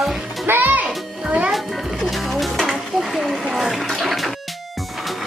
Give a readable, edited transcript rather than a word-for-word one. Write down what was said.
咩？我一頭髮的鏡頭。